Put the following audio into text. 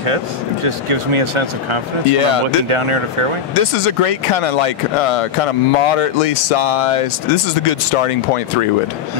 Hits. It just gives me a sense of confidence when I'm looking down there at a fairway. This is a great kind of like kind of moderately sized. This is a good starting point 3-wood.